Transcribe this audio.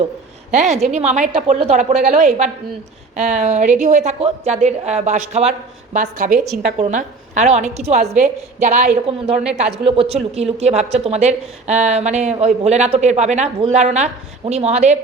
হ্যাঁ, যেমনি মামায়েরটা পড়লো, ধরা পড়ে গেল। এইবার রেডি হয়ে থাকো, যাদের বাস খাওয়ার বাস খাবে, চিন্তা করো না, আরও অনেক কিছু আসবে। যারা এরকম ধরনের কাজগুলো করছো লুকিয়ে লুকিয়ে, ভাবছো তোমাদের মানে ওই ভোলেনাথও টের পাবে না, ভুল ধারণা। উনি মহাদেব।